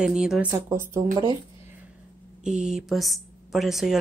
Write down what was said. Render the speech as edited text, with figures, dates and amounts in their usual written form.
Tenido esa costumbre y pues por eso yo.